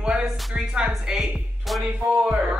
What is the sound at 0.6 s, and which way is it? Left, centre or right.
Speech, centre.